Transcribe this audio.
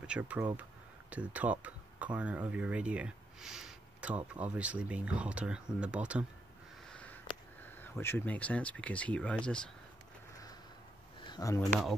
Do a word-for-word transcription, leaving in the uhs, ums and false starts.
Temperature probe to the top corner of your radiator. Top obviously being hotter than the bottom, which would make sense because heat rises. And when that